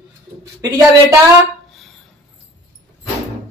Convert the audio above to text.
प्रिया बेटा।